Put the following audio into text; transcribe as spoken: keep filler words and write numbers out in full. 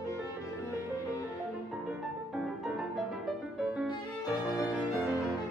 (no speech)